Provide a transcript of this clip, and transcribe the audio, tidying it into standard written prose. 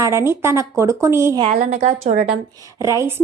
తన కొడుకుని హేళనగా చూడడం, రైస్.